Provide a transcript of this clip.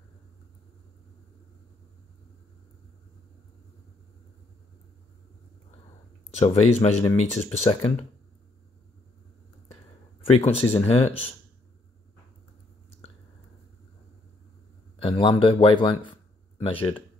So V is measured in meters per second, frequencies in hertz, and lambda, wavelength, measured